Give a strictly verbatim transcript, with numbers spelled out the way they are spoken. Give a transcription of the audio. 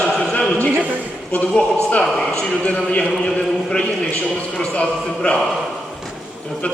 Цю землю тільки по двох обставинах. Якщо людина не є громадянином України, якщо вона скористалася цим правом. Тому.